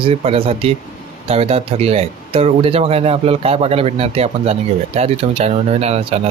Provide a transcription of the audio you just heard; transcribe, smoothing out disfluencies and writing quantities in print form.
पदासाठी दावेदार ठरलेले आहेत. तर उद्याच्या भागात आपल्याला काय बघायला भेटणार ते आपण जाणून घेऊया. त्याआधी तुम्ही चॅनल नवीन आला, चॅनल.